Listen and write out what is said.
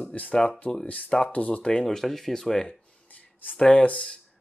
Status do treino, hoje está difícil o R. Estresse,